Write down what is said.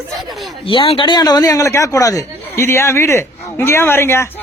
என் கடையாண்ட வந்து எங்களை கேட்க கூடாது. இது என் வீடு, இங்க ஏன் வரீங்க?